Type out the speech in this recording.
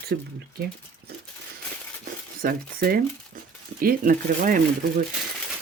Цибульки, сальце і накриваємо другий.